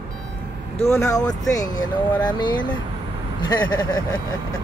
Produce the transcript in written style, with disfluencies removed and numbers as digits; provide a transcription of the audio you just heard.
Doing our thing, you know what I mean?